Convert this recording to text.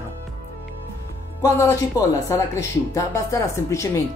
Quando la cipolla sarà cresciuta, basterà semplicemente